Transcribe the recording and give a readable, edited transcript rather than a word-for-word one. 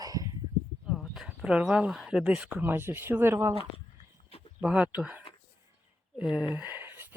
От, прорвала, редиску майже всю вирвала. Багато.